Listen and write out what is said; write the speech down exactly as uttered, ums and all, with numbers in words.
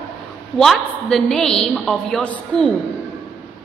What's the name of your school?